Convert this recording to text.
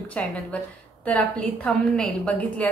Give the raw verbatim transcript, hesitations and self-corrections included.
चॅनलवर. तर आपली थंबनेल बघितली.